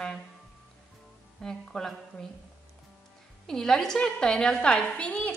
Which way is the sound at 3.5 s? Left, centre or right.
Centre.